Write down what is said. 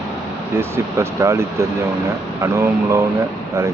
JCB first tally தெரிஞ்சவங்க, அனுபவம் உள்ளவங்க. வேறு.